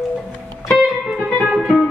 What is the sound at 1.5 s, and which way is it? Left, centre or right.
Music, centre.